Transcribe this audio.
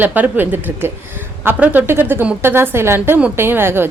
பருப்பு வெந்துட்டுருக்கு. அப்புறம் தொட்டுக்கிறதுக்கு முட்டை தான் செய்யலான்ட்டு முட்டையும் வேக.